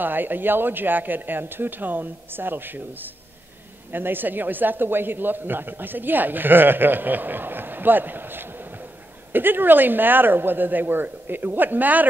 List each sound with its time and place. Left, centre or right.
0.0 s a man's voice: right